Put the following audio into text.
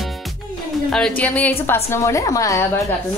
আৰু এতিয়া আমি আহিছোঁ 5 নম্বৰলৈ। আমাৰ আয়াবাৰ গাটো।